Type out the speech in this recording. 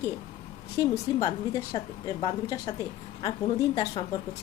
সেই মুসলিম বান্ধবীটার সাথে আর কোনোদিন তার সম্পর্ক ছিল।